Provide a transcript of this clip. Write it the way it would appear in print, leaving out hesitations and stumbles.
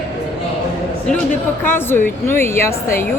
Люди показують, ну і я стою.